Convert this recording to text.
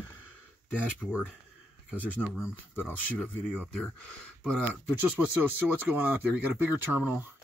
dashboard because there's no room, but I'll shoot a video up there. But just what's going on up there? You got a bigger terminal.